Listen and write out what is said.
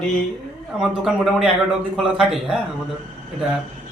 আমার দোকান মোটামুটি 11টা অবধি খোলা থাকে। হ্যাঁ, আমাদের এটা।